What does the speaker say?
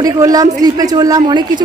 করলাম, স্লিপে চললাম, অনেক কিছু।